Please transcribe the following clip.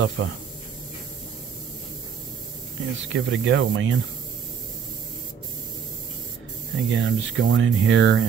Let's give it a go, man. Again, I'm just going in here.